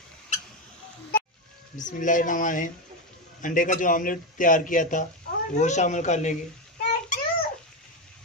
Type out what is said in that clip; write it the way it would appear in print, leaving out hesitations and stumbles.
बिस्मिल्लाहिर्रहमानिर्रहीम। अंडे का जो आमलेट तैयार किया था वो शामिल कर लेंगे।